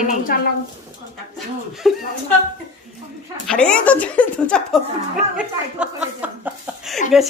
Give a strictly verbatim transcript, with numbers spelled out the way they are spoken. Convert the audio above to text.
ꯍꯔꯦ ꯗꯣ ꯆꯥꯊꯣꯛ꯫